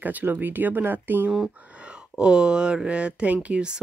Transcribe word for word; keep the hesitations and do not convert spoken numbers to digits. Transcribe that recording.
कहा चलो वीडियो बनाती हूँ और thank you.